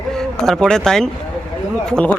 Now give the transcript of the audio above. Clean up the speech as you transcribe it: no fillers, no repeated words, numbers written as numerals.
তারপরে তাইন ফোন।